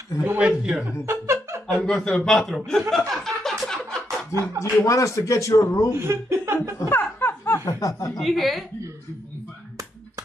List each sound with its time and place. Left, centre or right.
0.4 s a man's voice: centre
1.0 s music: right
1.7 s a man's voice: centre
2.9 s chuckle: centre
4.6 s speech: left
5.9 s speech: right
6.9 s laughter: left
7.6 s speech: left
8.2 s a woman's voice: centre